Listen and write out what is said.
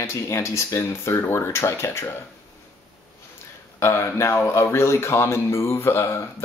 Anti-anti-spin third order triquetra. Now, a really common move